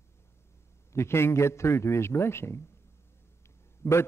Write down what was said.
You can't get through to his blessing. But